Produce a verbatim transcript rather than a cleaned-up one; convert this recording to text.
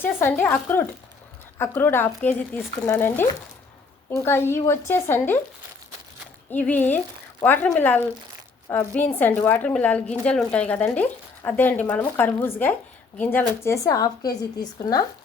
వచ్చేసండి అక్రూట్ అక్రూట్ half KG తీసుకున్నానండి. ఇంకా ఇవి వచ్చేసండి ఇవి వాటర్ మిలాల్ బీన్స్ అండి. వాటర్ మిలాల్ గింజలు ఉంటాయి కదండి, అదే అండి మనము కర్బూజకాయ గింజలు వచ్చేసి హాఫ్ కేజీ తీసుకున్నా.